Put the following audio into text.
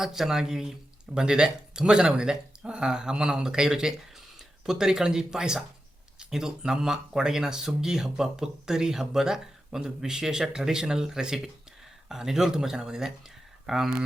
ಚೆನ್ನಾಗಿ ಬಂದಿದೆ, ತುಂಬ ಚೆನ್ನಾಗಿ ಬಂದಿದೆ. ಅಮ್ಮನ ಒಂದು ಕೈ ರುಚಿ ಪುತ್ತರಿ ಕಳಂಜಿ ಪಾಯಸ. ಇದು ನಮ್ಮ ಕೊಡಗಿನ ಸುಗ್ಗಿ ಹಬ್ಬ, ಪುತ್ತರಿ ಹಬ್ಬದ ಒಂದು ವಿಶೇಷ ಟ್ರೆಡಿಷನಲ್ ರೆಸಿಪಿ. ನಿಜವಾಗ್ಲೂ ತುಂಬ ಚೆನ್ನಾಗಿ ಬಂದಿದೆ.